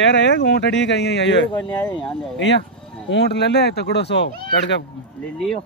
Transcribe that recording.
यार, एक ऊँट अड़ी का यहीं आयो है। यहाँ ऊँट ले ले तकड़ो सो तड़का। ले लियो।